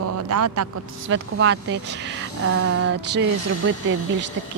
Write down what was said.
Да, так от святкувати, чи зробити більш такий.